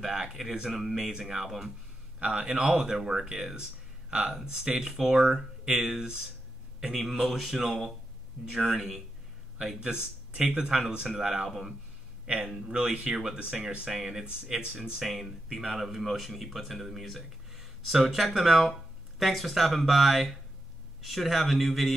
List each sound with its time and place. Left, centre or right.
0.0 s speech: centre
2.1 s a man's voice: right
4.8 s speech: centre
6.9 s speech: centre
12.6 s speech: centre